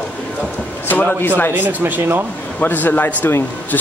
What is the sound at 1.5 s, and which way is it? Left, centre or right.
Speech, right.